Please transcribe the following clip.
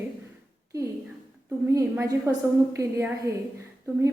की तुम्ही माझी फसवणूक केली आहे, तुम्ही.